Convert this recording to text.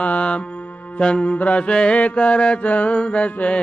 Chandrashekhar Chandrashekhar.